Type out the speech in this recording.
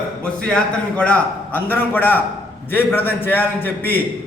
Bus యాత్రను కూడా అందరం కూడా జయప్రదం చేయాలని చెప్పి.